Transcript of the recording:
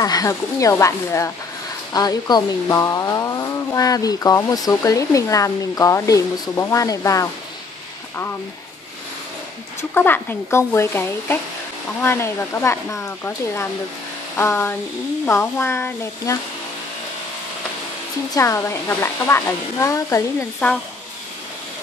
Cũng nhiều bạn yêu cầu mình bó hoa vì có một số clip mình làm mình có để một số bó hoa này vào. Chúc các bạn thành công với cái cách bó hoa này và các bạn có thể làm được những bó hoa đẹp nha. Xin chào và hẹn gặp lại các bạn ở những clip lần sau.